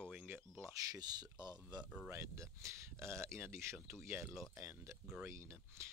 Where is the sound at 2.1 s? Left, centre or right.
Right.